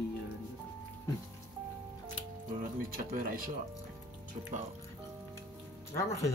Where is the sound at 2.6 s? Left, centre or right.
Right.